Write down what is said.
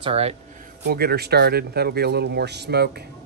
It's all right. We'll get her started. That'll be a little more smoke.